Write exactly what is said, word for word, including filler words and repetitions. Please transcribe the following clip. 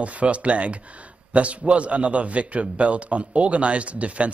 First leg. This was another victory built on organized defense.